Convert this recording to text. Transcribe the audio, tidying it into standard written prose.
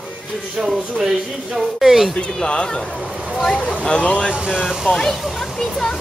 Dit zal wel zo zien, zo. Hey. Een beetje blazen. En wel echt pannen.